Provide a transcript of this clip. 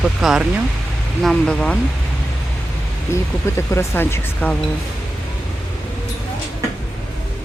Пекарню Number One і купити круасанчик з кавою.